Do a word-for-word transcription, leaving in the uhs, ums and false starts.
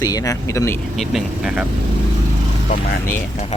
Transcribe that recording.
สีนะมีตำหนินิดนึงนะครับ ประมาณนี้นะครับ